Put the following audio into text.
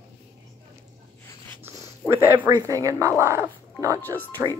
With everything in my life, not just treatment.